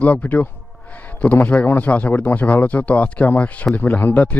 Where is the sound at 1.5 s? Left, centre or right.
Left.